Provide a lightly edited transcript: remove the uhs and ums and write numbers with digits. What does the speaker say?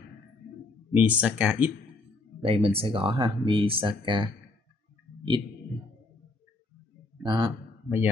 Misaka X. Đây mình sẽ gõ ha, Misaka X. Đó, bây giờ.